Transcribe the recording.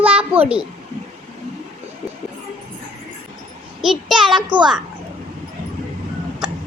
ഉലുവാപ്പൊടി ഇട്ട് ഇളക്കുക.